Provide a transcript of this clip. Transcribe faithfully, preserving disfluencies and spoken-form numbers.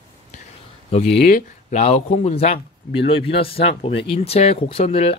여기 라오콘 군상, 밀로의 비너스상 보면 인체 곡선들을.